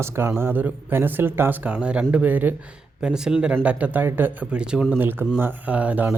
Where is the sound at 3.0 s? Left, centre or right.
Centre; by 4.5 s right.